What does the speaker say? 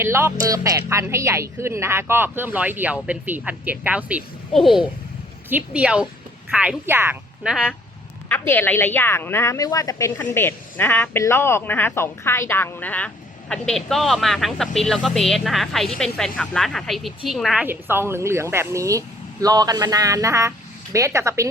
เป็นรอกเบอร์ 8,000 ให้ใหญ่ขึ้นนะคะ ก็เพิ่ม100เดียวเป็น 4,790 โอ้โห คลิปเดียวขายทุกอย่างนะคะ อัปเดตหลาย ๆ อย่างนะคะ ไม่ว่าจะเป็นคันเบ็ดนะคะ เป็นรอกนะคะสองค่ายดังนะคะ คันเบ็ดก็มาทั้ง spin แล้วก็ bait นะคะ ใครที่เป็นแฟนคลับร้านหาไทยฟิชชิ่งนะคะ เห็นซองเหลือง ๆ แบบนี้ รอกันมานานนะคะ bait กับ spin.